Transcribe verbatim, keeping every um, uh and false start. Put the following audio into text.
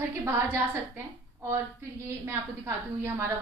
घर के बाहर जा सकते हैं। और फिर ये मैं आपको दिखाती हूँ, ये हमारा।